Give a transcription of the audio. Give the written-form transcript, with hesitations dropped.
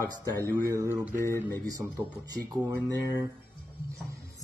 Dilute it a little bit, maybe some Topo Chico in there.